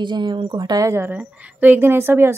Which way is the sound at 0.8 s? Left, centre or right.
Right.